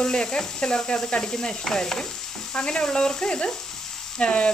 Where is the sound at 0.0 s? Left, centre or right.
Centre.